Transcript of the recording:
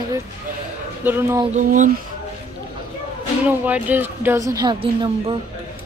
The Ronaldo one. I don't know why this doesn't have the number.